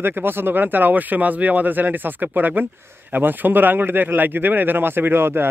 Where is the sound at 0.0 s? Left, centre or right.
Right.